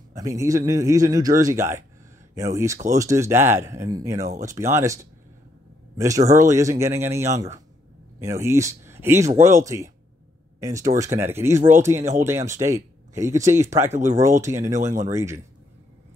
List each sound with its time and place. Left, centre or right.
0.1 s a man's voice: centre
4.2 s speech: right
4.5 s a man's voice: centre